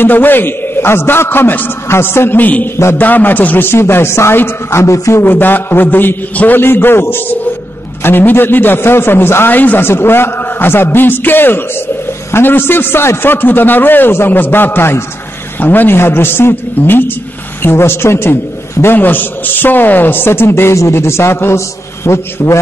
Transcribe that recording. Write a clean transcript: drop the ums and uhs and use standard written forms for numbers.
In the way, as thou comest, has sent me, that thou mightest receive thy sight and be filled with the Holy Ghost. And immediately there fell from his eyes, as it were, as had been scales. And he received sight forthwith, and arose and was baptized. And when he had received meat, he was strengthened. Then was Saul certain days with the disciples which were